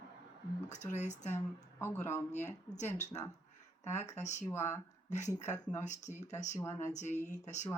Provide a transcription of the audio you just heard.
której jestem ogromnie wdzięczna. Tak? Ta siła delikatności, ta siła nadziei, ta siła